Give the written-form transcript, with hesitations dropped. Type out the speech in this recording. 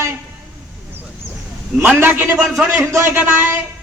मंदाकिनी बनसोडे हिंदू आहे का नाही?